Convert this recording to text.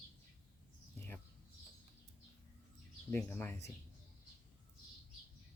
นี่ครับ ดึงเข้ามาจั่งซี้